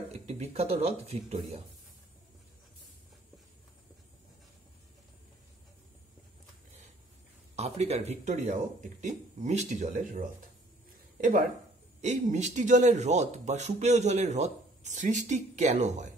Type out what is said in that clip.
একটি বিখ্যাত হ্রদ ভিক্টোরিয়া। আফ্রিকার ভিক্টোরিয়াও একটি মিষ্টি জলের হ্রদ। এবার এই মিষ্টি জলের হ্রদ বা সুপেয় জলের হ্রদ সৃষ্টি কেন হয়?